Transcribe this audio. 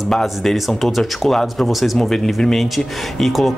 Bases deles são todos articulados para vocês moverem livremente e colocar.